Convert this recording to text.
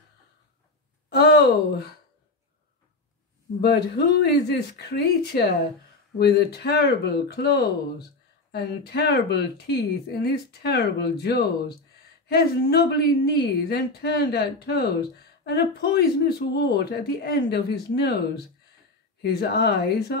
Oh, but who is this creature with the terrible claws and terrible teeth in his terrible jaws? He has knobbly knees and turned out toes and a poisonous wart at the end of his nose. His eyes are